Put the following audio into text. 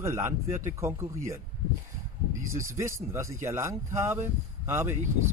Landwirte konkurrieren. Dieses Wissen, was ich erlangt habe, habe ich